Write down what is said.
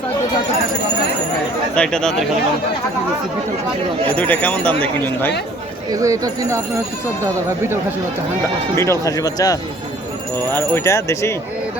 চারটা দাঁতের খাসি। এই দুইটা কেমন দাম দিয়ে কিনলেন ভাই? এটা কিনা আপনার হচ্ছে 14,000 ভাই, বিটল খাসি বাচ্চা, 100%। বিটল খাসি বাচ্চা। ও, আর ওইটা দেশি? এটা।